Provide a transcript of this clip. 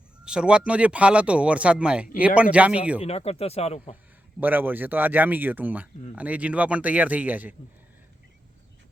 શરૂઆતનો જે ફાલ હતો વરસાદમાં એ પણ જામી ગયો. એના કરતાં સારું પણ. બરાબર છે, તો આ જામી ગયો ટૂંકમાં. અને એ જીંડવા પણ તૈયાર થઈ ગયા છે.